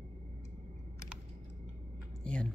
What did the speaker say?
Yan.